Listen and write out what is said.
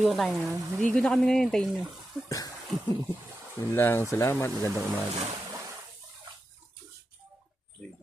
Ligo tayo na. Ligo na kami ngayon, tayo nyo. Yun lang. Salamat. Magandang umaga.